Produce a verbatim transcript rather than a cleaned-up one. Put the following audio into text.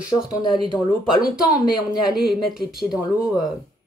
Short, on est allé dans l'eau, pas longtemps, mais on est allé mettre les pieds dans l'eau. Euh,